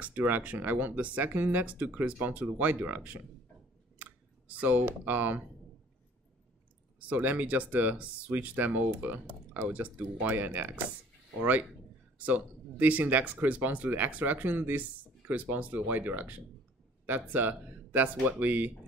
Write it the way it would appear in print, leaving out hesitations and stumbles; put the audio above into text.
Direction. I want the second index to correspond to the y direction. So let me just switch them over. I will just do y and x. All right. So this index corresponds to the x direction. This corresponds to the y direction. That's what we